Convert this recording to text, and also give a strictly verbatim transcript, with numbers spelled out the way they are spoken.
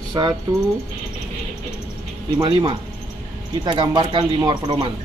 seratus lima puluh lima. Kita gambarkan di mawar pedoman.